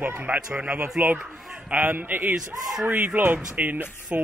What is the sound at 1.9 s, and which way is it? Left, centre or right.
Speech, right.